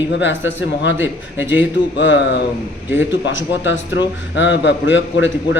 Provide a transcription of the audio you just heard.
এইভাবে আস্তে আস্তে মহাদেব যেহেতু পাশুপতাস্ত্র বা প্রয়োগ করে ত্রিপুরা।